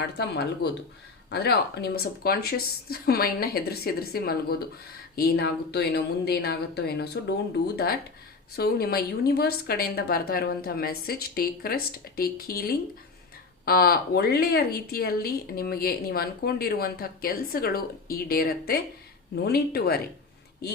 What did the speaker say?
ಮಾಡ್ತಾ ಮಲಗೋದು. ಅಂದರೆ ನಿಮ್ಮ ಸಬ್ಕಾನ್ಷಿಯಸ್ ಮೈಂಡ್ನ ಹೆದರಿಸಿ ಹೆದರಿಸಿ ಮಲಗೋದು, ಏನಾಗುತ್ತೋ ಏನೋ, ಮುಂದೇನಾಗುತ್ತೋ ಏನೋ. So don't do that. So ನಿಮ್ಮ ಯೂನಿವರ್ಸ್ ಕಡೆಯಿಂದ ಬರ್ತಾ ಇರುವಂಥ message, take rest, take healing. ಒಳ್ಳೆಯ ರೀತಿಯಲ್ಲಿ ನಿಮಗೆ ನೀವು ಅಂದ್ಕೊಂಡಿರುವಂಥ ಕೆಲಸಗಳು ಈಡೇರತ್ತೆ. No need to worry. ಈ.